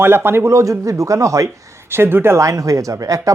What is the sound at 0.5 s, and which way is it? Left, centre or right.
Speech, right.